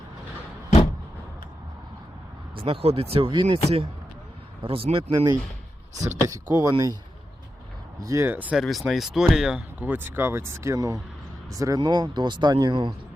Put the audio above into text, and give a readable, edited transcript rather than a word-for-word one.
Знаходиться у Вінниці, розмитнений, сертифікований. Є сервісна історія. Кого цікавить, скину з Рено до останнього.